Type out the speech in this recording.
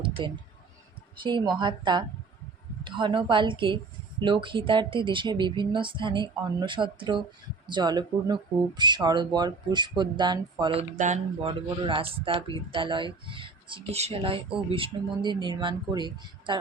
করতেন। সেই মহাত্মা ধনপালকে লোকহিতার্থে দেশের বিভিন্ন স্থানে অন্নসত্র, জলপূর্ণ কূপ, সরোবর, পুষ্পোদ্যান, ফলোদ্যান, বড় বড় রাস্তা, বিদ্যালয়, চিকিৎসালয় ও বিষ্ণু মন্দির নির্মাণ করে তার।